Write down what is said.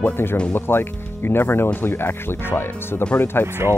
What things are going to look like, you never know until you actually try it. So the prototypes are all